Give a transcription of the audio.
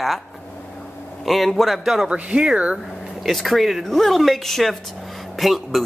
And what I've done over here is created a little makeshift paint booth.